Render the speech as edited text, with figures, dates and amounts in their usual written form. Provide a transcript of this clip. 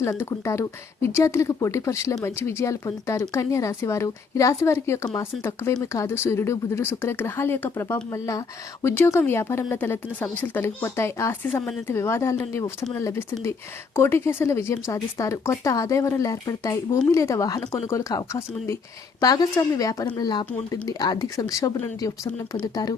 అందుకుంటారు. విద్యార్థులకు పోటీ పరీక్షల్లో మంచి విజయాలు పొందుతారు. కన్యా రాశివారు. ఈ రాశి వారికి యొక్క మాసం తక్కువేమీ కాదు. సూర్యుడు, బుధుడు, శుక్ర గ్రహాల యొక్క ప్రభావం వలన ఉద్యోగం, వ్యాపారంలో తలెత్తిన సమస్యలు తొలగిపోతాయి. ఆస్తి సంబంధిత వివాదాల నుండి ఉపశమనం లభిస్తుంది. కోర్టు కేసుల్లో విజయం సాధిస్తారు. కొత్త ఆదాయ వనరులు ఏర్పడతాయి. భూమి లేదా వాహన కొనుగోలుకు అవకాశం ఉంది. భాగస్వామి వ్యాపారంలో లాభం ఉంటుంది. ఆర్థిక సంక్షోభం నుండి ఉపశమనం పొందుతారు.